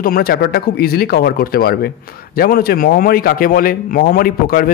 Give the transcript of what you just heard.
তোমরা চ্যাপ্টারটা খুব ইজিলি কভার করতে পারবে। যেমন হচ্ছে মহামারী কাকে বলে, মহামারী প্রকারভেদ।